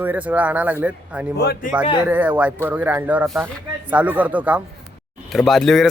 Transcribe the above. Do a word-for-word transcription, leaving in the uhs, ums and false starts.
वगैरे सगळं आणायला लागलेत आणि मग ते बादली वगैरे, वायपर वगैरे आणल्यावर आता चालू करतो काम. तर बादली वगैरे.